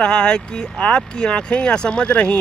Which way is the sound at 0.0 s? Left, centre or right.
Centre.